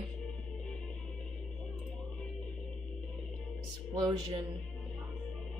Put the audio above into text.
Explosion.